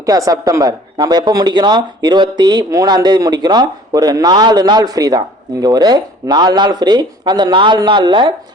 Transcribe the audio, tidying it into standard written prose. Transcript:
Okay, September நம்ம எப்போ முடிக்கிறோம்? 23ஆம் தேதி முடிக்கிறோம். ஒரு 4 நாள் ஃப்ரீ தான். இங்கே ஒரு 4 நாள் ஃப்ரீ. அந்த 4 நாளில்